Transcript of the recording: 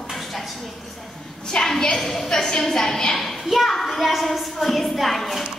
Opuszczać nie chcę. Czy angielskim ktoś się zajmie? Ja wyrażę swoje zdanie.